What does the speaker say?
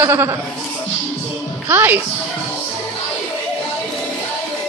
Hi.